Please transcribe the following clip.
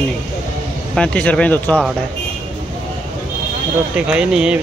नहीं, 35 रुपये तो चाह है। रोटी खाई नहीं है।